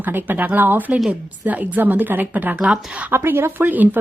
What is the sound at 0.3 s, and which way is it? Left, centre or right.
A woman's voice, right.